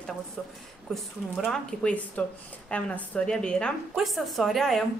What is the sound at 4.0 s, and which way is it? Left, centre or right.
Speech, centre.